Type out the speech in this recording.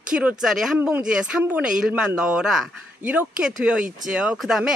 2kg짜리 한 봉지에 3분의 1만 넣어라, 이렇게 되어 있지요. 그 다음에.